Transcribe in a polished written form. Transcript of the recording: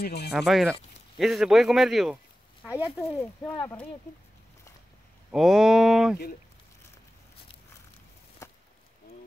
Apáguela. ¿Ese se puede comer, Diego? Allá te lleva la parrilla aquí. Oh.